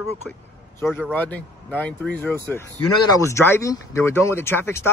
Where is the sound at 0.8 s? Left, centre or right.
Centre.